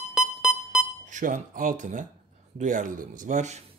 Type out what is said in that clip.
Şu an altına duyarlılığımız var.